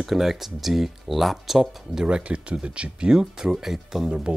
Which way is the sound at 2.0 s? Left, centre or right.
Right.